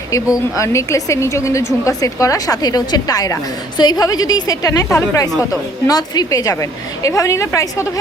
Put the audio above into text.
এবং নেকলেসের নিচেও কিন্তু ঝুমকা সেট করা, সাথে এটা হচ্ছে টায়রা। সো এইভাবে যদি এই সেটটা নেয় তাহলে প্রাইস কত? Not free পেয়ে যাবেন। এভাবে নিলে প্রাইস কত?